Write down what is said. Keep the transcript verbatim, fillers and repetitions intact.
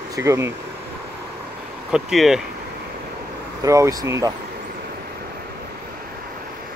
지금 걷기에 들어가고 있습니다.